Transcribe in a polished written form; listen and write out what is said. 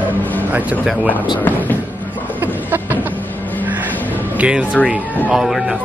I took that win, I'm sorry. Game 3, all or nothing.